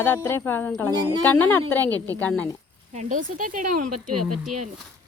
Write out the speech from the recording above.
അത് അത്രയും ഭാഗം കളഞ്ഞാൽ കണ്ണന് അത്രയും കിട്ടി. കണ്ണന് 2 ദിവസത്തേക്ക് ഇടാൻ പറ്റിയാലും.